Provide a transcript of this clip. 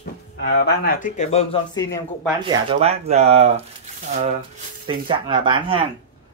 Bác nào thích cái bơm Johnson em cũng bán rẻ cho bác. Giờ tình trạng là bán hàng.